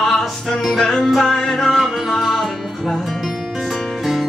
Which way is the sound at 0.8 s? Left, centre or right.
Centre.